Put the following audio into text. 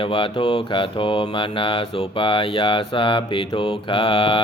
dukkhadomanassupāyāsāpi dukkhā,